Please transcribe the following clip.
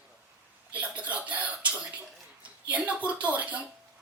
You have to grab the opportunity. என்னை பொறுத்த வரைக்கும்.